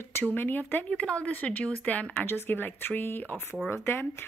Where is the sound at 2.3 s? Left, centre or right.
Left.